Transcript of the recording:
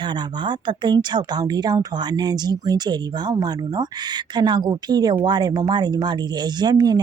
ထားတာပါ။364,000ထွာအနံကြီးကွင်းကျယ်တွေပါမမတို့နော်။ခန္ဓာကိုယ်ပြည့်တဲ့ဝတဲ့မမတွေညီမလေးတွေအရက်မြင့်။